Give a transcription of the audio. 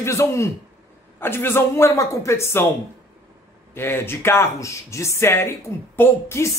Divisão 1. A Divisão 1 era uma competição de carros de série, com pouquíssimos.